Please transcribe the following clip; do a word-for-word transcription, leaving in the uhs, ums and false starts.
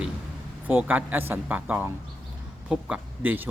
โฟกัสแอสสันป่าตอง พบกับเดโช